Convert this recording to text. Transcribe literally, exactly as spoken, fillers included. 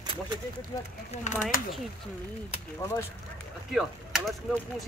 Mostra aqui que eu tinha, Um monte de milho. Pra nós, aqui, ó. Pra nós comer um cozinho.